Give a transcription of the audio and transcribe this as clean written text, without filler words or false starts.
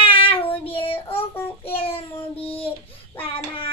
Bil ufuqil mubin. Wa ma.